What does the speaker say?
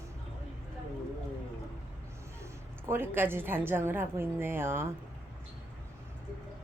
꼬리까지 단장을 하고 있네요.